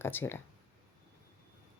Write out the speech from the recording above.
ছেঁড়া।